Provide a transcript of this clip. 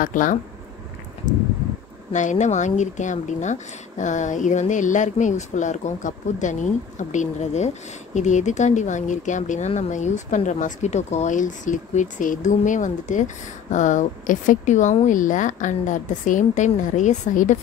பார்க்கலாம். நான் என்ன வாங்கியிருக்கேன் அப்படின்னா, இது வந்து எல்லாருக்குமே யூஸ்ஃபுல்லாக இருக்கும். கப்புத்தனி அப்படின்றது. இது எதுக்காண்டி வாங்கியிருக்கேன் அப்படின்னா, நம்ம யூஸ் பண்ணுற mosquito coils, liquids எதுவுமே வந்துட்டு எஃபெக்டிவாகவும் இல்லை. And at the same time நிறைய சைடு.